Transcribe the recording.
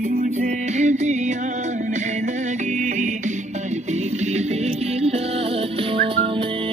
मुझे भी आने लगी। भीगी भीगी रातों में।